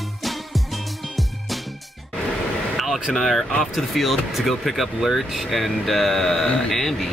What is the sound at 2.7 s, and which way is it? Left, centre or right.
Speech, centre.